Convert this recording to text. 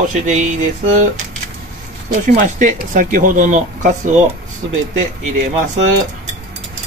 少しでいいです。そうしまして、先ほどのかすをすべて入れます。